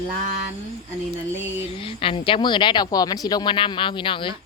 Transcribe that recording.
หลาน อันนี้น่ะเหลน อันจักมื้อได้ดอก พ่อมันสิลงมานำเอาพี่น้องเอ้ย